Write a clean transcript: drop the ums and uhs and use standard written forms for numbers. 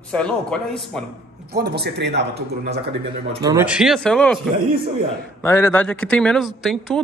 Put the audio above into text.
Você é louco? Olha isso, mano. Quando você treinava, Toguro, nas academias normais de quebrada? Não, não tinha, você é louco? Tinha isso, viado? Na realidade aqui tem menos, tem tudo.